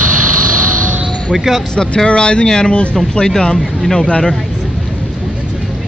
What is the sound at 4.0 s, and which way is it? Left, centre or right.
Speech, left.